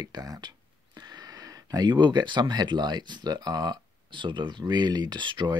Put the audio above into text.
That. Now you will get some headlights that are sort of really destroyed.